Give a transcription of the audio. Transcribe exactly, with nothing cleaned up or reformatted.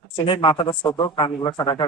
আসলে মাথাটা ছোট, কানগুলো খাড়া।